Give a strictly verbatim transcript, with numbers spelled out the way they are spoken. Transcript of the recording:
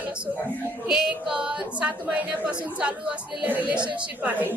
नसून हे एक अ, सात महिन्यापासून चालू असलेलं रिलेशनशिप आहे.